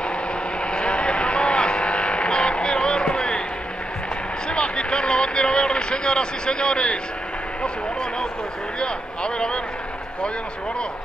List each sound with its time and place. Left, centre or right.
0.7 s vehicle: left
4.5 s a sound: left
8.7 s speech: left